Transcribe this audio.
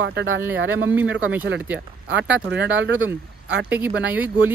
आटा डालने जा रहे हैं। मम्मी मेरे को हमेशा लड़ती है, आटा थोड़ी ना डाल रहे हो तुम, आटे की बनाई हुई गोली।